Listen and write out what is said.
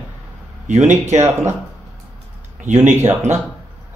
Unique क्या है अपना? यूनिक है अपना।